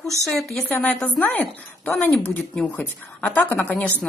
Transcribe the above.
Кушает. Если она это знает, то она не будет нюхать. А так она, конечно,